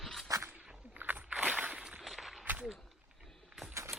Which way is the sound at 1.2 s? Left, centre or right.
Right.